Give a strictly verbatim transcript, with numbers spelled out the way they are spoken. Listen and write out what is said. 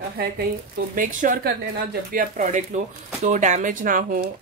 है कहीं, तो मेक श्योर कर लेना जब भी आप प्रोडक्ट लो तो डैमेज ना हो।